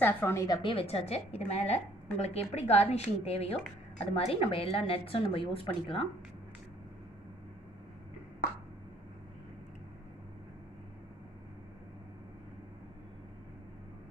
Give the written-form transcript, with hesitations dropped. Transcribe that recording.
Saffron இது அப்படியே வச்சாச்சு. இது மேலே உங்களுக்கு எப்படி கார்னிஷிங் தேவையோ அது மாதிரி நம்ம எல்லா நட்ஸும் நம்ம யூஸ் பண்ணிக்கலாம்.